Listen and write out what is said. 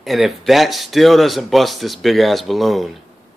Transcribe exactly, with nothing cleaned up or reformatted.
And if that still doesn't bust this big ass balloon,